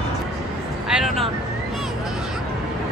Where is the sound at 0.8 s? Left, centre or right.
Centre.